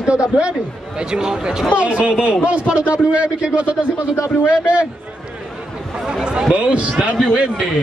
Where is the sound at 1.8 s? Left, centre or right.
Right.